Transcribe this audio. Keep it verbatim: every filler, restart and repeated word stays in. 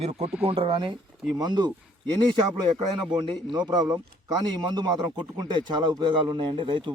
మీరు కొట్టుకుంటారు కానీ ఈ మందు ఎనీ షాప్లో ఎక్కడైనా పోండి, నో ప్రాబ్లం. కానీ ఈ మందు మాత్రం కొట్టుకుంటే చాలా ఉపయోగాలు ఉన్నాయండి రైతు.